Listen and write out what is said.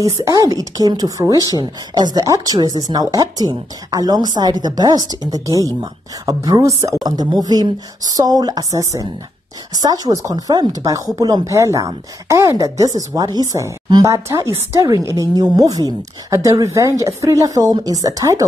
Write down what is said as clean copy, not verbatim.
And it came to fruition as the actress is now acting alongside the best in the game, Bruce, on the movie Soul Assassin. Such was confirmed by Kgopolo Mphela, and this is what he said. Mbatha is starring in a new movie. The revenge thriller film is titled